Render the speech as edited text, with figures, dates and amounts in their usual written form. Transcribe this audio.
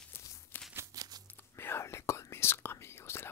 Me hable con mis amigos de la